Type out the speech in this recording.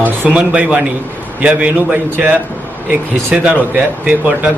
सुमनबाई वाणी या वेणूबाईंच्या एक हिस्सेदार होत्या. ते कोर्टात.